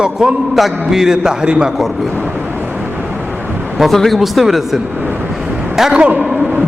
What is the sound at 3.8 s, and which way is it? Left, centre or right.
A man's voice, centre.